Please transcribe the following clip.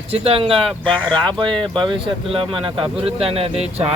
ఖచ్చితంగా రాబోయే భవిష్యత్తులో మనకు అభివృద్ధి అనేది చాలా.